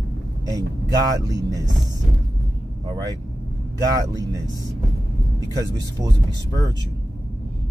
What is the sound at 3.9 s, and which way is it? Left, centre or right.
Speech, centre.